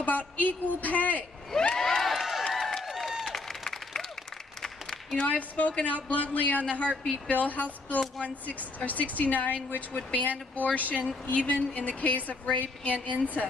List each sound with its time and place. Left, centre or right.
0.0 s a woman's voice: left
1.8 s crowd: centre
2.5 s a sound: centre
4.6 s applause: centre
5.2 s a woman's voice: left